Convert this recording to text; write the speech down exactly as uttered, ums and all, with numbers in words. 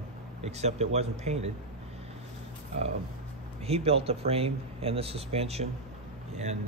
Except it wasn't painted. Um, he built the frame and the suspension, and